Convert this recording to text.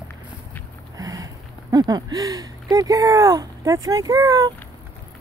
Good girl. That's my girl.